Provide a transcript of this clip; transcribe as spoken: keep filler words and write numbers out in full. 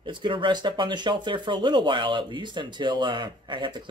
It's gonna rest up on the shelf there for a little while at least until uh, I have to clear.